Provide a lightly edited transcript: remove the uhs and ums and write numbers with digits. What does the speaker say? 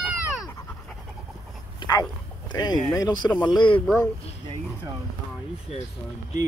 Ow. Dang, man, don't sit on my leg, bro. Yeah, you said some deep.